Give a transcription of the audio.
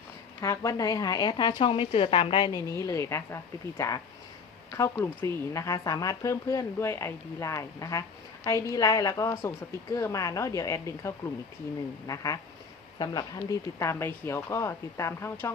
หากวันไหนหาแอดหาช่องไม่เจอตามได้ในนี้เลยนะจ๊ะพี่ๆจ๋า เข้ากลุ่มฟรีนะคะ สามารถเพิ่มเพื่อนด้วย ID Line นะคะ ID Line แล้วก็ส่งสติกเกอร์มาเนาะเดี๋ยวแอดดึงเข้ากลุ่มอีกทีหนึ่งนะคะ สำหรับท่านที่ติดตามใบเขียวก็ติดตามทางช่อง